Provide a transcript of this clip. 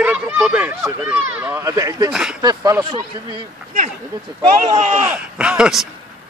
Il raggruppamento, Severino, no? Invece te fa la sua che lì, invece fa.